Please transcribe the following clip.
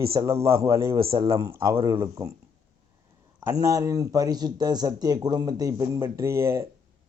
ஸல்லல்லாஹு அலைஹி வஸல்லம் அவர்களுக்கும், அன்னாரின் பரிசுத்த சத்திய குடும்பத்தை பின்பற்றிய.